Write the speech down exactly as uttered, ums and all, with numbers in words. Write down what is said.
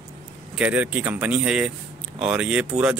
Career की company है ये। और ये पूरा।